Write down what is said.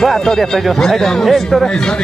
Va, todavía estoy yo. Ahí está, el toro.